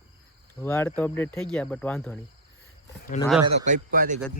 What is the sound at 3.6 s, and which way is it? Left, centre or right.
Speech, right.